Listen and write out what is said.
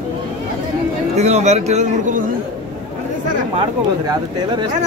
ಈಗ ನಾವು ಬೇರೆ ಟೇಲರ್ ಮಾಡ್ಕೋಬೋದು. ಮಾಡ್ಕೋಬೋದ್ರಿ, ಅದು ಟೇಲರ್ ಎಷ್ಟು.